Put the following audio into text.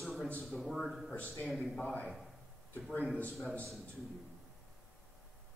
Servants of the Word are standing by to bring this medicine to you.